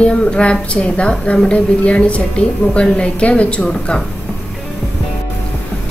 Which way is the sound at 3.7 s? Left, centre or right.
Centre.